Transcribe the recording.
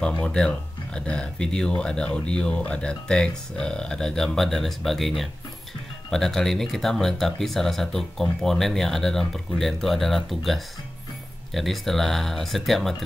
Model, ada video, ada audio, ada teks, ada gambar, dan lain sebagainya. Pada kali ini kita melengkapi salah satu komponen yang ada dalam perkuliahan itu adalah tugas. Jadi setelah setiap materi